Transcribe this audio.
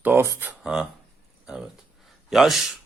Dost. Ha. Evet. Yaş.